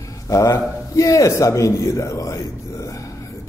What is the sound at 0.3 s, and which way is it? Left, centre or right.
A man's voice, left.